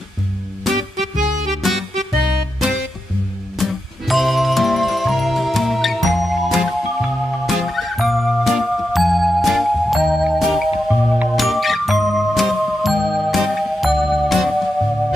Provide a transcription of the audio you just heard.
(no speech)